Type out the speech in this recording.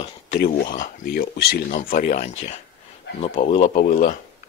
Тревога в ее усиленном варианте. Но повыла, повыла.